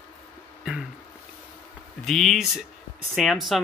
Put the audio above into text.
These Samsung